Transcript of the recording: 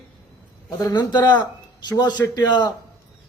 ಅದರ ನಂತರ ಸುಭಾಷ್ ಶೆಟ್ಟಿಯ.